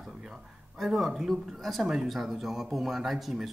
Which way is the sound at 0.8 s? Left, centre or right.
Centre.